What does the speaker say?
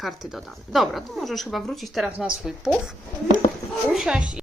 Karty dodane. Dobra, to możesz chyba wrócić teraz na swój puf, usiąść.